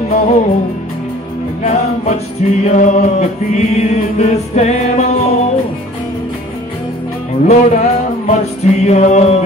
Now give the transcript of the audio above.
Old, and I'm much too young to feel this damn old. Oh Lord, I'm much too young.